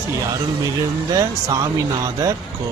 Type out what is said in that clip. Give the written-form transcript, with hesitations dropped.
அருள் மிகுந்த சாமிநாதர்.